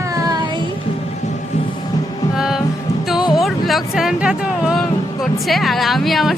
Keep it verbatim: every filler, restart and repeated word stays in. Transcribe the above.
High. তো ওর blog চ্যানেলটা তো ও করছে, আর আমি আমার।